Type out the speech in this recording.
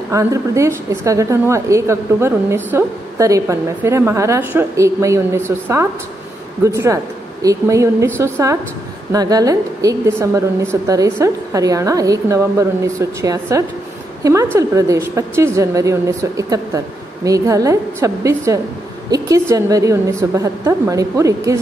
आंध्र प्रदेश, इसका गठन हुआ 1 अक्टूबर 1953 में। फिर है महाराष्ट्र 1 मई 1960, गुजरात 1 मई 1960, नागालैंड 1 दिसंबर 1963, हरियाणा 1 नवंबर 1966, हिमाचल प्रदेश 25 जनवरी 1971, मेघालय 21 जनवरी 1972, मणिपुर 21।